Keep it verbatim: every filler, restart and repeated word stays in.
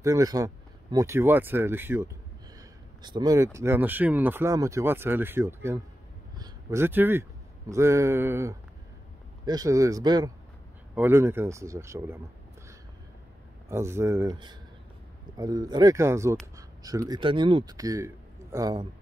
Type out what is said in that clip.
נותן לך מוטיבציה לחיות. זאת אומרת, לאנשים נפלה המוטיבציה לחיות, כן? וזה טבעי, זה... יש לזה הסבר, אבל לא ניכנס לזה עכשיו למה. אז על רקע הזאת של התעניינות, כי.